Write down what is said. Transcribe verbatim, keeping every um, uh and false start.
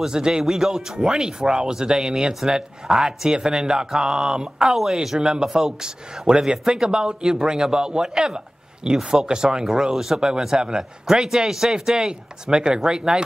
A day. We go twenty-four hours a day on the internet at T F N N dot com. Always remember, folks, whatever you think about, you bring about. Whatever you focus on grows. Hope everyone's having a great day, safe day. Let's make it a great night.